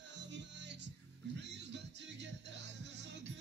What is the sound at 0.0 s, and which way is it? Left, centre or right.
Music, right.